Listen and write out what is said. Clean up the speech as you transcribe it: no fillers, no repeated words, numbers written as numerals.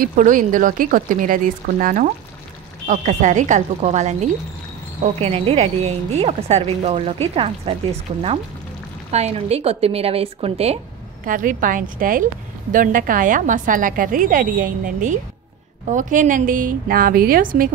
ఇప్పుడు ఇందులోకి కొత్తిమీర తీసుకున్నాను. ఒక్కసారి కలుపుకోవాలండి. ఓకేనండి, రెడీ అయింది. ఒక సర్వింగ్ బౌల్లోకి ట్రాన్స్ఫర్ చేసుకుందాం. పైనుండి కొత్తిమీర వేసుకుంటే curry point style దొండకాయ మసాలా కర్రీ రెడీ అయిందండి. ఓకేనండి, నా వీడియోస్ మీకు